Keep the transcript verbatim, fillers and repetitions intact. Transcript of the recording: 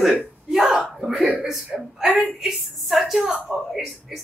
It? Yeah. Okay. It's- I mean, it's such a it's, it's.